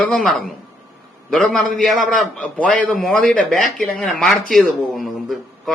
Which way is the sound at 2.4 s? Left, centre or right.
Centre.